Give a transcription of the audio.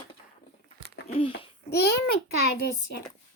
Değil mi kardeşim?